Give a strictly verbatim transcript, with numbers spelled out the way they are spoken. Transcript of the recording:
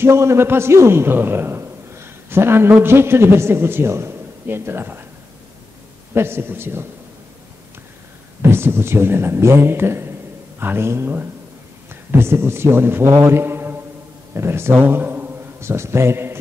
Patiuntur, saranno oggetto di persecuzione, niente da fare. Persecuzione. Persecuzione all'ambiente, alla lingua, persecuzione fuori, le persone, sospetti.